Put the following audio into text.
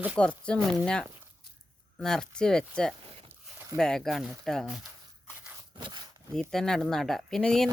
ഇത് കുറച്ച് മുന്നേ നിറച്ച് വെച്ച ബാഗാണ് കേട്ടോ. ഇതിൽ തന്നെ അത് നടാം. പിന്നെ ഈ